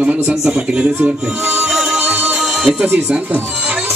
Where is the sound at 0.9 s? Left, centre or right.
Right.